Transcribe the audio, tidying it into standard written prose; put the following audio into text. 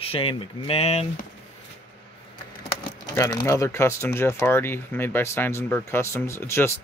Shane McMahon. Got another custom Jeff Hardy made by Steinzenberg Customs. It's just